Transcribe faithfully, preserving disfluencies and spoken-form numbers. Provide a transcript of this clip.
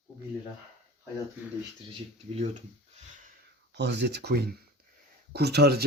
Bu bir lira hayatımı değiştirecekti, biliyordum. Hazreti Coin kurtaracak.